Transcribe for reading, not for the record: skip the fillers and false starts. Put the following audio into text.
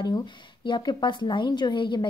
रही हूँ, ये आपके पास लाइन जो है ये।